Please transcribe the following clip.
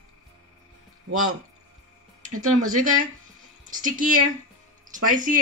वाह, इतना मज़े का है, स्टिकी है, स्पाइसी।